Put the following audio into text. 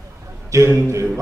จึงถือ